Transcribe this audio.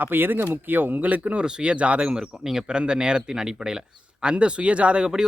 அப்போ எதுங்க முக்கியம்? உங்களுக்குன்னு ஒரு சுய ஜாதகம் இருக்கும், நீங்கள் பிறந்த நேரத்தின் அடிப்படையில். அந்த சுய ஜாதகப்படி.